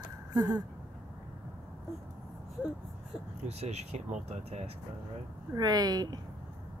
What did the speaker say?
Who says you can't multitask though, right? Right.